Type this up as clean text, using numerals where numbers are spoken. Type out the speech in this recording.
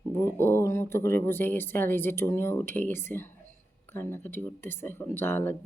ও ওর মতো করে বুঝে গেছে। আর এই যে টুনিও উঠে গেছে, কান্নাকাটি করতেছে, এখন যাওয়া লাগবে।